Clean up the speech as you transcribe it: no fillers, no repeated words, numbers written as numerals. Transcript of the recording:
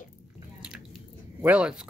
Well, it's